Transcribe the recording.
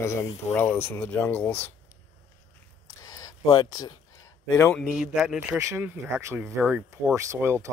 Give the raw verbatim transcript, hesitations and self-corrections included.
As umbrellas in the jungles. But they don't need that nutrition. They're actually very poor soil.